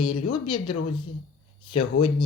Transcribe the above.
Любі друзі, сьогодні